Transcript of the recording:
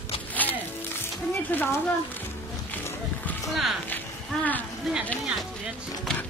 哎，给你吃枣子。不啦，啊，那下咱家就也吃。